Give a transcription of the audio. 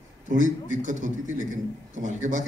थोड़ी दिक्कत होती थी, लेकिन कमाल के बाकी।